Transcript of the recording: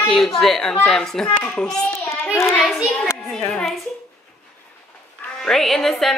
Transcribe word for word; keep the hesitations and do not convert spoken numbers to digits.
Huge zit on Sam's nose. Wait, can I see? Can I see? Can I see? Right in the center.